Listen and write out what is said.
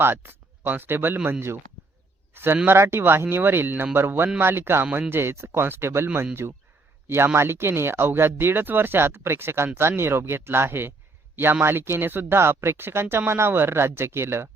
5, constable Manju. सन मराठी वाहिनीवरील number 1 मालिका म्हणजेच कॉन्स्टेबल मंजू. या मालिकेने अवघ्या 1.5च वर्षात प्रेक्षकांचा निरोप घेतला आहे. या मालिकेने सुद्धा प्रेक्षकांच्या मनावर राज्य केलं.